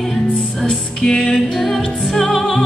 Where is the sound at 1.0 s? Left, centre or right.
Left.